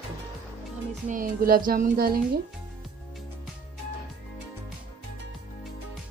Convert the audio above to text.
हम इसमें गुलाब जामुन डालेंगे।